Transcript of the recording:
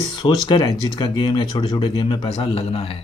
सोचकर एग्जिट का गेम या छोटे छोटे गेम में पैसा लगना है।